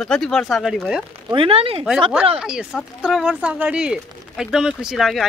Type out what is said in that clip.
कति वर्ष अगाडि भयो? होइन नि, होइन, 17 वर्ष अगाडि। एकदमै खुसी लाग्यो।